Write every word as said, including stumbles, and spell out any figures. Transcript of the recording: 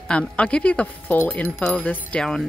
Um, I'll give you the full info of this down